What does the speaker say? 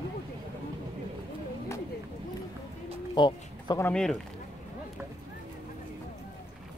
あ、魚見える。